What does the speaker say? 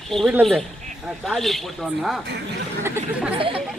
உங்க வீட்டுல இருந்து. சார்ஜர் போட்டு வந்தா.